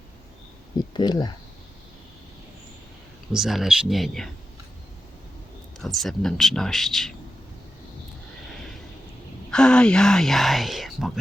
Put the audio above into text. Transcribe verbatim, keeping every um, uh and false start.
I tyle. Uzależnienie od zewnętrzności. Ajajaj, mogę.